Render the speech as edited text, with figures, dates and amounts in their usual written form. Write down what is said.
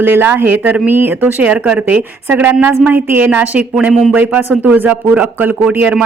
आहे, तर मी तो शेअर करते. सगळ्यांनाच माहिती आहे, नाशिक, पुणे, मुंबईपासून तुळजापूर, अक्कलकोट, येरमाळा.